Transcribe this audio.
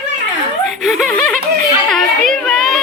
Happy.